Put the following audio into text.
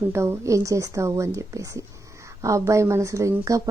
ఉంటావు, ఏం చేస్తావు అని చెప్పేసి. ఆ అబ్బాయి మనసులో ఇంకా.